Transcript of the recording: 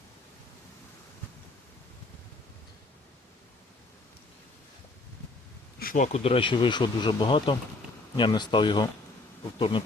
Шлаку, до речі, вийшло дуже багато. Я не став його повторно.